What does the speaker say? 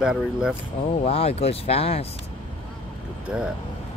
Battery left. Oh, wow, it goes fast. Look at that.